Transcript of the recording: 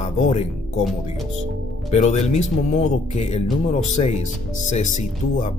Adoren como Dios. Pero del mismo modo que el número 6 se sitúa